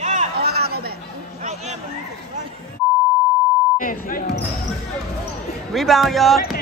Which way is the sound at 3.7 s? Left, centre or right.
Left.